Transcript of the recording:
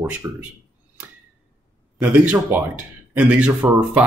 Screws. Now these are white, and these are for